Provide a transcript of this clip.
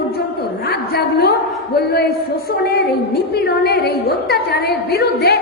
পর্যন্ত রাত জাগলো, বললো এই শোষণের, এই নিপীড়নের, এই অত্যাচারের বিরুদ্ধে।